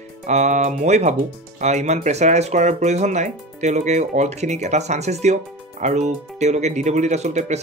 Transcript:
মই ভাবোঁ ইমান প্ৰেছাৰাইজ কৰাৰ প্ৰয়োজন নাই। তেওঁলোকে অল্টখিনিক এটা চান্সেছ দিয়ক আৰু তেওঁলোকে DEEত আচলতে।